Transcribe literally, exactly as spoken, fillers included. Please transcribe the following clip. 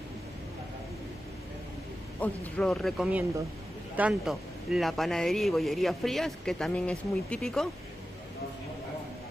Os lo recomiendo, tanto la panadería y bollería Frías, que también es muy típico.